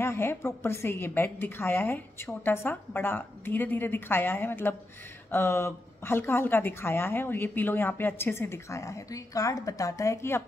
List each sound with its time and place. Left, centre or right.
0.0 s a woman's voice: left